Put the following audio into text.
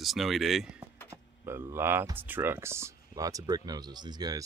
A snowy day, but lots of trucks, lots of Bricknoses. These guys